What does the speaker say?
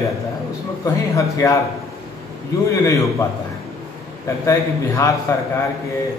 जाता है, उसमें कहीं हथियार यूज नहीं हो पाता है। लगता है कि बिहार सरकार के।